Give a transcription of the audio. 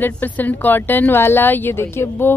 100% cotton वाला। ये देखिए।